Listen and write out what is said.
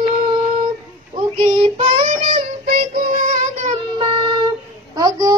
Ugi panampay ku agama.